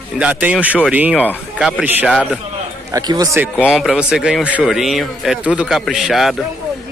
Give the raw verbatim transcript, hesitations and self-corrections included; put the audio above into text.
Ainda tem um chorinho, ó, caprichado. Aqui você compra, você ganha um chorinho, é tudo caprichado.